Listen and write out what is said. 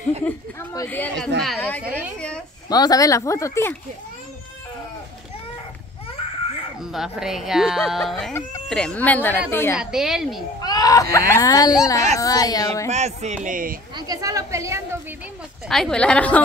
Por el Día de las Madres, ¿eh? Gracias. Vamos a ver la foto, tía. Va fregado, ¿eh? Tremenda la tía. Doña Delmi. ¡Ala! Vaya, güey. Pásele. Aunque solo peleando vivimos. Ay, juelaron.